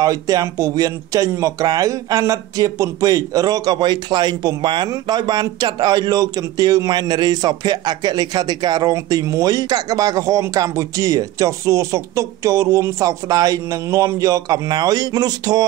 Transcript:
ដោយទាំងពោះវៀនចេញមកក្រៅ អាណិតជាពន់ពេករកអ្វីថ្លែងពុំបាន ដោយបានចាត់ឲ្យលោកជំទាវម៉ែននារីសោភៈ អគ្គលេខាធិការរងទី1 កាកបាទក្រហមកម្ពុជា ចុះសួរសុខទុក្ខ ចូលរួមសោកស្ដាយ និងនាំយកអំណោយមនុស្សធម៌។